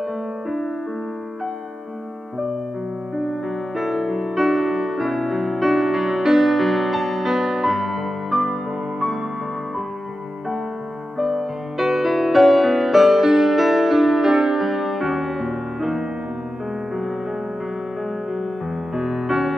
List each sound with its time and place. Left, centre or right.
3.7 s music: centre
5.0 s music: centre
7.2 s music: centre
11.1 s music: centre
12.1 s music: centre
14.2 s music: centre
18.9 s music: centre